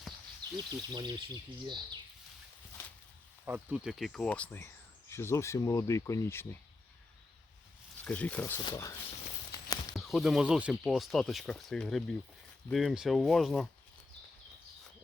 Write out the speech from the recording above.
І тут манюсінький є. А тут який класний. Ще зовсім молодий конічний. Скажи, красота. Ходимо зовсім по остаточках цих грибів. Дивимося уважно.